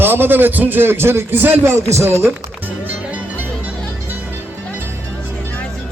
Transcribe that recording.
Damada ve Tuncay'a şöyle güzel bir alkış alalım.